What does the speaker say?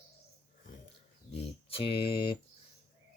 บีบชืบ